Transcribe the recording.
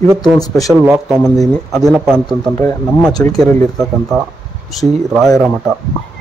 ಇವತ್ತು ಒಂದು special vlog ತೊಗೊಂಬಂದಿದ್ದೀನಿ. ಅದೇನಪ್ಪ ಅಂತಂತಂದರೆ ನಮ್ಮ ಚಳ್ಳಕೆರೆಯಲ್ಲಿ ಇರ್ತಕ್ಕಂಥ ಶ್ರೀ ರಾಯರ ಮಠ.